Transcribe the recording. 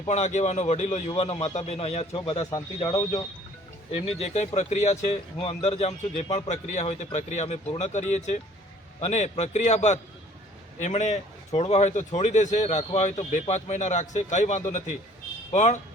પણ આગેવાનો, વડીલો, યુવાનો, માતા બહેનો અહીંયા છો, બધા શાંતિ જાળવજો. એમની જે કંઈ પ્રક્રિયા છે, હું અંદર જામ છું, જે પણ પ્રક્રિયા હોય તે પ્રક્રિયા અમે પૂર્ણ કરીએ છીએ અને પ્રક્રિયા બાદ એમણે છોડવા હોય તો છોડી દેશે, રાખવા હોય તો 2-5 મહિના રાખશે, કંઈ વાંધો નથી. પણ